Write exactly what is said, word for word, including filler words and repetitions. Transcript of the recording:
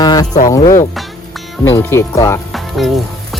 สองลูกหนึ่งขีดกว่า โอ้